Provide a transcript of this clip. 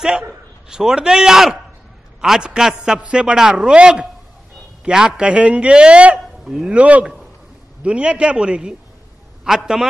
છે? છોડ દે યાર. आज का सबसे बड़ा रोग, क्या कहेंगे लोग, दुनिया क्या बोलेगी. આ તમા.